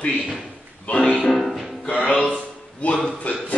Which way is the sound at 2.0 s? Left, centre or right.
Left.